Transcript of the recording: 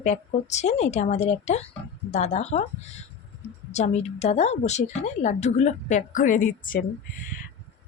Pack করছেন। এটা আমাদের একটা দাদা হয়, জামির দাদা বসে এখানে লাড্ডুগুলো প্যাক করে দিচ্ছেন।